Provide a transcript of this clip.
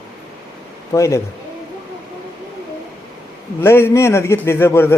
पाहिलं का? लयच मेहनत घेतली जबरदस्त.